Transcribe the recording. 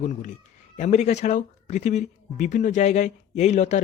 গুণগুলি। আমেরিকা ছাড়াও পৃথিবীর বিভিন্ন জায়গায় এই লতার।